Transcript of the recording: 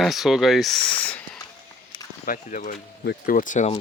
So guys, দেখতে পাচ্ছেন।